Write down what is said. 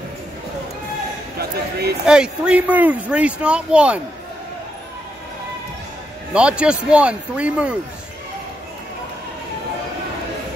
Got this, Reese. Hey, three moves, Reese, not one. Not just one, three moves.